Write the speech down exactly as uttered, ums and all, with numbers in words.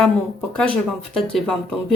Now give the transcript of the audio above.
Pokażę Wam wtedy Wam tą.